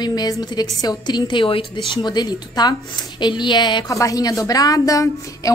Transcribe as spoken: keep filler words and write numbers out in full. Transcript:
Mesmo teria que ser o trinta e oito deste modelito, tá? Ele é com a barrinha dobrada, é